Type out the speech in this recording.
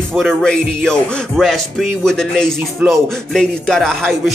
For the radio, Raspy with a lazy flow. Ladies got a high.